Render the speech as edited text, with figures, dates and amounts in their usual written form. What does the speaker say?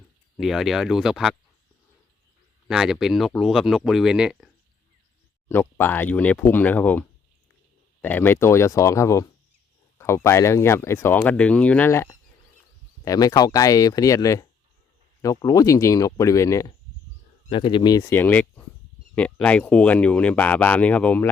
เดี๋ยวดูสักพัก น่าจะเป็นนกรู้ครับนกบริเวณนี้ นกป่าอยู่ในพุ่มนะครับผม แต่ไม่โตจะสองครับผม เข้าไปแล้วเงียบไอ้สองก็ดึงอยู่นั่นแหละ แต่ไม่เข้าใกล้พะเนียดเลย นกรู้จริง ๆ นกบริเวณนี้ แล้วก็จะมีเสียงเล็ก เนี่ยไล่คู่กันอยู่ในป่าปาล์มนี่ครับผม